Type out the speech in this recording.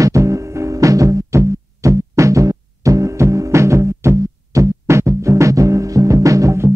(no speech)